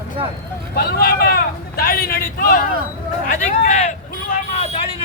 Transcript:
ಪುಲ್ವಾಮಾ ದಾಳಿ ನಡೀತು. ಅದಕ್ಕೆ ಪುಲ್ವಾಮಾ ದಾಳಿ.